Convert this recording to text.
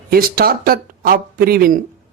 Start up பிரிவின்.